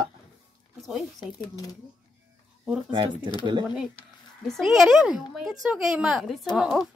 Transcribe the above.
So, excited mo. Uro Kaya, picture. Sige, Ariel. It's okay, ma. Oo.